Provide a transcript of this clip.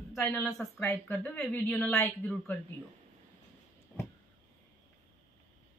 Channel ने subscribe कर दो, वीडियो ने लाइक जरूर कर दियो।